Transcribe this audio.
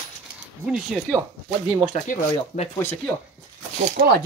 Bonitinho aqui, ó. Pode vir mostrar aqui, galera, ó, como é que foi isso aqui, ó. Ficou coladinho.